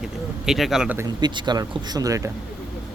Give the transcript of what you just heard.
এটার কালারটা দেখেন, পিচ কালার, খুব সুন্দর এটা।